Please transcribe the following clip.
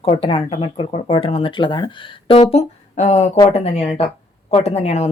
Cotton ആണ് കേട്ടോ. മൽക്കോൾ cotton വന്നിട്ടുള്ളതാണ്. ടോപ്പും കോട്ടൺ തന്നെയാണ് കേട്ടോ. കോട്ടൺ തന്നെയാണ്.